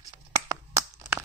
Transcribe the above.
(no speech)